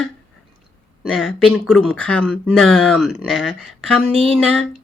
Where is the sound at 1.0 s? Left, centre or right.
Centre.